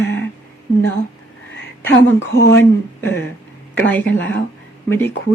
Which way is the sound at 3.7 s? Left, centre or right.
Centre.